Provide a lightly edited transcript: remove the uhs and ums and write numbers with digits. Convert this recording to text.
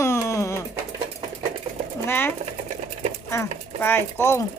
นะ อ่ะ ไปกง